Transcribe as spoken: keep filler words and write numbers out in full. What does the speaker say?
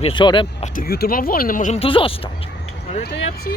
Wieczorem, a to jutro mam wolne, możemy tu zostać. Ale to ja przyjadę.